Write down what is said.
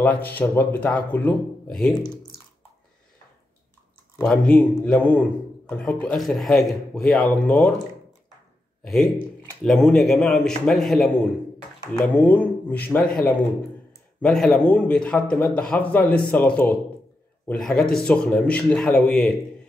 طلعت الشربات بتاعها كله اهي، وعاملين ليمون هنحطه آخر حاجة وهي على النار اهي. ليمون يا جماعة مش ملح ليمون، ليمون مش ملح ليمون. ملح ليمون بيتحط مادة حافظه للسلطات والحاجات السخنة مش للحلويات.